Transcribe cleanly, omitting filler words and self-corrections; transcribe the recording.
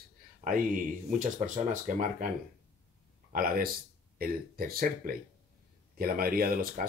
Hay muchas personas que marcan a la vez el tercer play, que la mayoría de los casos.